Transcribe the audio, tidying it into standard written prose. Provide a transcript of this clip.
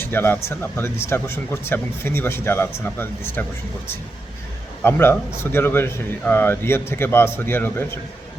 যারা আছেন আপনাদের দৃষ্টি আকর্ষণ করছি এবং ফেনীবাসী যারা আছেন আপনাদের দৃষ্টি আকর্ষণ করছি। আমরা সৌদি আরবের রিয়াদ থেকে বা সৌদি আরবের